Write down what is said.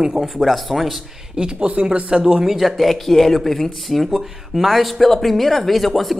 Em configurações e que possui um processador MediaTek Helio P25, mas pela primeira vez eu consigo